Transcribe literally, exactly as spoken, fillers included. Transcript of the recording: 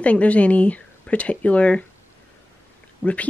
Think there's any particular repeat.